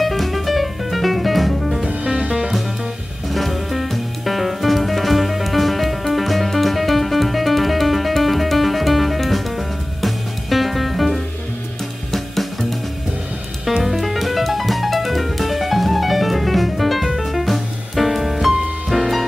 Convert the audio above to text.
(no speech)